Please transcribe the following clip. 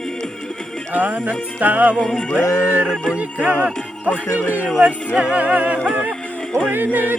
А над ставом вербонька похилилася, ой, не.